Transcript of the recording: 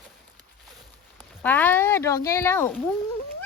ไปดอกใหญ่แล้ววู้